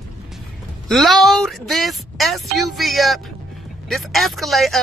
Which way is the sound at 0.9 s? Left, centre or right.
Centre.